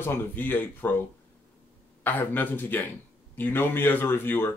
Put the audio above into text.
On the V8 Pro, I have nothing to gain. You know me as a reviewer.